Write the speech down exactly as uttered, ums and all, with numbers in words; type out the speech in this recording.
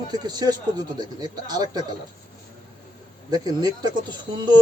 থেকে শেষ পর্যন্ত দেখেন। একটা আরেকটা কালার দেখেন, নেকটা কত সুন্দর।